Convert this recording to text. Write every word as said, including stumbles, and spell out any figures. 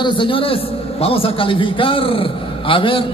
Señores, vamos a calificar. A ver.